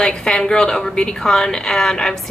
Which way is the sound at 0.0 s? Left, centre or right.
Centre.